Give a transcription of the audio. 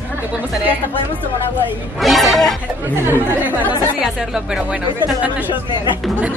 Que podemos tener. Hasta podemos tomar agua ahí. No sé si hacerlo, pero bueno.